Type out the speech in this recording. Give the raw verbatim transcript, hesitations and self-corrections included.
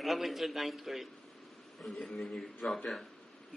I went to ninth grade. And, and then you dropped out?